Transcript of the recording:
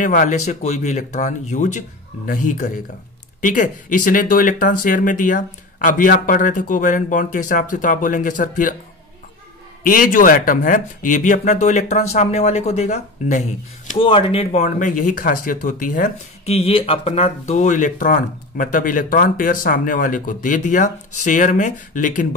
वाले से कोई भी इलेक्ट्रॉन यूज नहीं करेगा। ठीक है, इसने दो इलेक्ट्रॉन शेयर में दिया। अभी आप पढ़ रहे थे कोवैलेंट बॉन्ड के हिसाब से, तो आप बोलेंगे सर फिर ए जो एटम है ये भी अपना दो इलेक्ट्रॉन सामने वाले को देगा? नहीं। कोऑर्डिनेट बॉन्ड में यही खासियत होती है कि ये अपना दो इलेक्ट्रॉन, मतलब इलेक्ट्रॉन पेयर सामने वाले को दे दिया शेयर में, लेकिन।